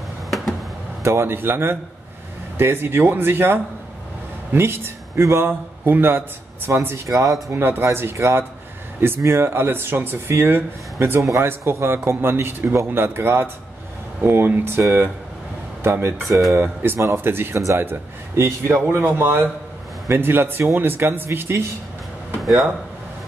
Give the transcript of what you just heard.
Dauert nicht lange. Der ist idiotensicher. Nicht über 120 Grad, 130 Grad ist mir alles schon zu viel. Mit so einem Reiskocher kommt man nicht über 100 Grad und damit ist man auf der sicheren Seite. Ich wiederhole nochmal, Ventilation ist ganz wichtig. Ja.